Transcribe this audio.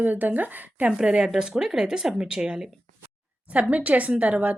విధంగా temporary address కూడా ఇక్కడైతే సబ్మిట్ చేయాలి. సబ్మిట్ చేసిన తర్వాత.